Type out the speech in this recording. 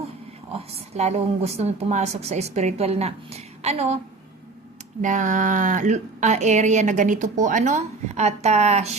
Oh, lalong gusto pumasok sa spiritual na ano na area na ganito po ano at.